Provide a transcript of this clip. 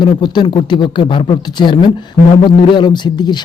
প্রত্যয়ন কর্তৃপক্ষের ভারপ্রাপ্ত চেয়ারম্যান মোহাম্মদ নুরে আলম সিদ্দিকীর।